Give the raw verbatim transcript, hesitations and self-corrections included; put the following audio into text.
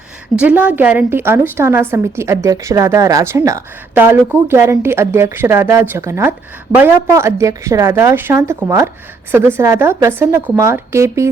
ಜಿಲ್ಲಾ ಗ್ಯಾರಂಟಿ ಅನುಷ್ಠಾನ ಸಮಿತಿ ಅಧ್ಯಕ್ಷರಾದ ರಾಜಣ್ಣ, ತಾಲೂಕು ಗ್ಯಾರಂಟಿ ಅಧ್ಯಕ್ಷರಾದ ಜಗನ್ನಾಥ್, ಬಯಾಪ ಅಧ್ಯಕ್ಷರಾದ ಶಾಂತಕುಮಾರ್, ಸದಸ್ಯರಾದ ಪ್ರಸನ್ನಕುಮಾರ್, ಕೆಪಿ.